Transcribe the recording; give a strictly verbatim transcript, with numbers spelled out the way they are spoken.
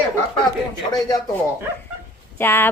બાપા, તું છોડે જાતો. ચા.